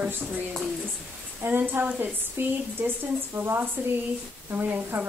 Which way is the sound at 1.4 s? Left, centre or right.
Right.